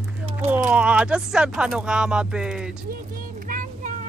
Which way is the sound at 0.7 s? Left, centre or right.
Centre.